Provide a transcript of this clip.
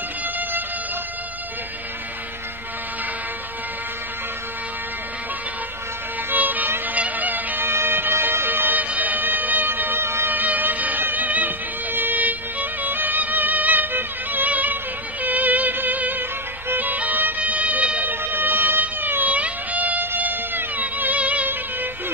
(no speech)